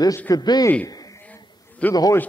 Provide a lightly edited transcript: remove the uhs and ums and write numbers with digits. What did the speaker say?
This could be. Through the Holy